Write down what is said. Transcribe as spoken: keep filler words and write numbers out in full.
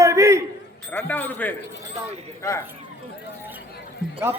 தேவி. ரெண்டாவது பேர். ஆ.